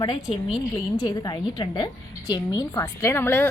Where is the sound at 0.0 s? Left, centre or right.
Centre.